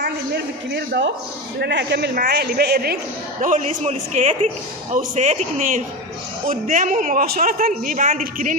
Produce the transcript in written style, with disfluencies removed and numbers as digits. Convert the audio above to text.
عندي ال nerve الكبير ده اهو اللي أنا هكمل معاه لباقي الرجل، ده هو اللي اسمه ال sciatic أو ال sciatic nerve. قدامه مباشرة بيبقى عندي ال cranial.